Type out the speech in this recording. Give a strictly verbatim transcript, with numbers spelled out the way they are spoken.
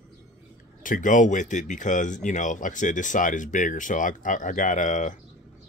to go with it because, you know, like I said, this side is bigger. So I, I, I got a.